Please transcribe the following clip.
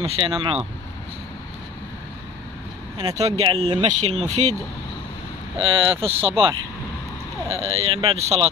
مشينا معاهم. أنا أتوقع المشي المفيد في الصباح، يعني بعد صلاة.